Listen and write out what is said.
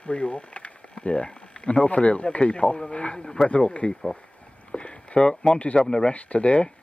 We hope. Yeah, and hopefully it'll keep off. Weather will keep off. So Monty's having a rest today.